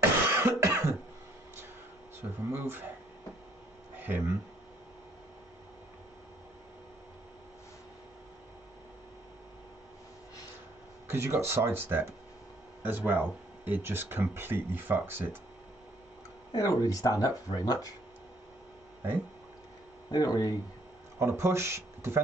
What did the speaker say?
So if I move him, because you got sidestep as well, it just completely fucks it. They don't really stand up for very much. Eh? They don't really. On a push, defend.